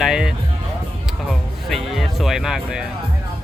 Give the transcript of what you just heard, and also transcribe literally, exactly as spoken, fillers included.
ไลท์ โอ้โหสีสวยมากเลยอะ